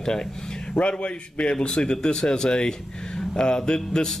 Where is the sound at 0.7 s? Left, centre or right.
Left.